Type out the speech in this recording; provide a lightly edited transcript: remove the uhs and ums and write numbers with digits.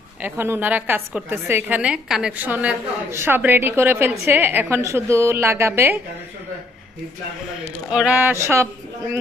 এখন ওনারা কাজ করতেছে এখানে, কানেকশনের সব রেডি করে ফেলছে, এখন শুধু লাগাবে। ওরা সব।